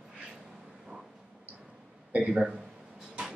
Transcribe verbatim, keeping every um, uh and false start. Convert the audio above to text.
Thank you very much.